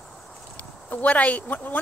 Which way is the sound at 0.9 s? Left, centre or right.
Left.